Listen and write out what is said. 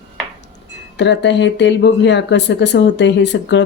तर आता हे तेल बघूया कसं कसं होतं हे सगळं.